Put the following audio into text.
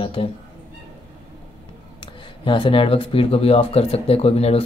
जाते हैं। यहाँ से नेटवर्क स्पीड को भी ऑफ कर सकते हैं, कोई भी नेटवर्क।